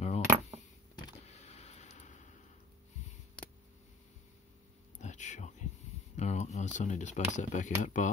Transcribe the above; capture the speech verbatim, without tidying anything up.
Alright. That's shocking. Alright, I still need to space that back out, but